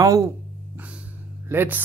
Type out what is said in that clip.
Now let's